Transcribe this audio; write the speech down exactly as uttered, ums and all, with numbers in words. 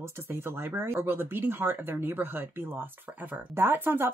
To save the library, or will the beating heart of their neighborhood be lost forever? That sounds